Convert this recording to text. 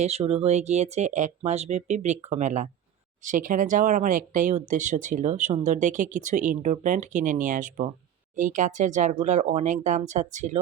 শুরু হয়ে গিয়েছে এক মাসব্যাপী বৃক্ষমেলা। সেখানে যাওয়ার আমার একটাই উদ্দেশ্য ছিল, সুন্দর দেখে কিছু ইনডোর প্ল্যান্ট কিনে নিয়ে আসব। এই কাচের জারগুলোর অনেক দাম চাচ্ছিল।